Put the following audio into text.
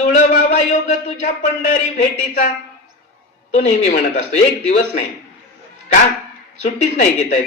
जुळवावा योग तुझ्या पंढरी भेटीचा. तो नेहमी म्हणत असतो, एक दिवस नाही का सुट्टीच नाही घेता येत.